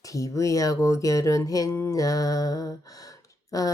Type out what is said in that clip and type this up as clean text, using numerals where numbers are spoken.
TV하고 결혼했냐?